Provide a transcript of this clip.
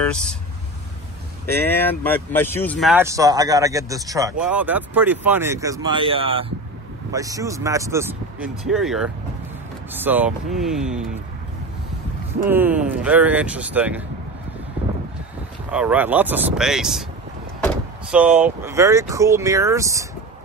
And my shoes match, so I gotta get this truck. Well, that's pretty funny because my shoes match this interior. So, very interesting. All right, lots of space. So, very cool mirrors.